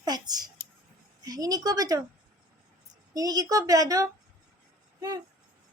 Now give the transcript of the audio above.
প্যাচ। ইনি করবে তো, ইনি কি করবে আদৌ? হুম।